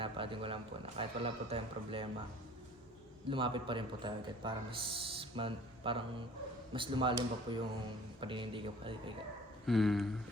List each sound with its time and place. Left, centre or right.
0.0 s a man's voice: centre
3.2 s a man's voice: centre
9.6 s speech: centre